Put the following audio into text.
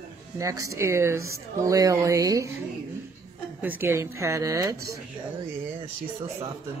Next is Lily, who's getting petted. Oh yeah, she's so soft and